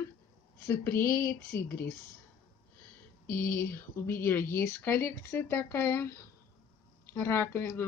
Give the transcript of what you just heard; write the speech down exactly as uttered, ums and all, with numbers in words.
Ципрея тигрис. И у меня есть коллекция такая раковина.